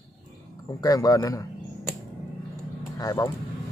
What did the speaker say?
Không cái bên nữa nè. Hai bóng.